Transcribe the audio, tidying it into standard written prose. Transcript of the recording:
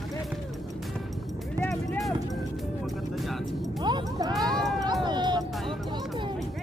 Maganda dyan.